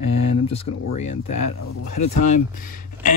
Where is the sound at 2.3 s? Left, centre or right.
Left.